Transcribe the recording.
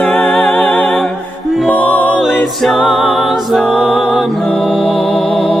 Молися за нас.